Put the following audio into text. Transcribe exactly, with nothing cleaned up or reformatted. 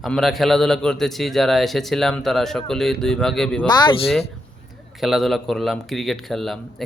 আমরা খেলাধুলা করতেছি, যারা এসেছিলাম তারা সকলেই দুই ভাগে বিভক্ত হয়ে খেলাধুলা করলাম, ক্রিকেট খেললাম।